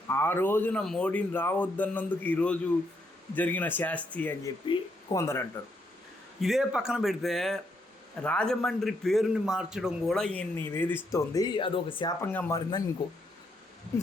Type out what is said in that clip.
ఆ రోజున మోడీని రావద్దన్నందుకు ఈరోజు జరిగిన శాస్తి అని చెప్పి కొందరు అంటారు. ఇదే పక్కన పెడితే రాజమండ్రి పేరుని మార్చడం కూడా ఈయన్ని వేధిస్తోంది, అది ఒక శాపంగా మారిందని.